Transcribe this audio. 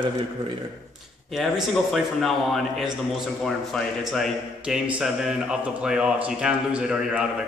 Of your career? Yeah, every single fight from now on is the most important fight. It's like game 7 of the playoffs. You can't lose it or you're out of it.